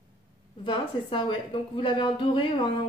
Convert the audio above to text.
20, c'est ça, ouais. Donc vous l'avez en doré ou en